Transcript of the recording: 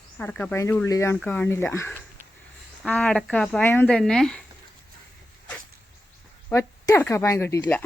അടക്കാപ്പായന്റെ ഉള്ളിലാണ്, കാണില്ല. ആ അടക്കാപ്പായം തന്നെ ഒറ്റ അടക്കാപ്പായം കിട്ടിയിട്ടില്ല.